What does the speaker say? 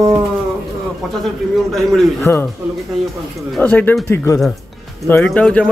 50 ପ୍ରିମିୟମଟା ହିଁ ମିଳୁଛି। ତ ଲୋକେ କାହିଁ 500? ହଁ, ସେଇଟା ବି ଠିକ୍ କଥା। ତ ଏଇଟା ହେଉଛି ଆମର।